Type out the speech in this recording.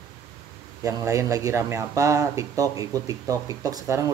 Yang lain lagi rame apa, TikTok, ikut TikTok. TikTok sekarang.